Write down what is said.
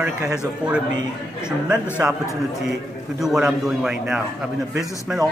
America has afforded me tremendous opportunity to do what I'm doing right now. I've been a businessman all